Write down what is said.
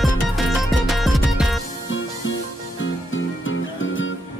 (no speech)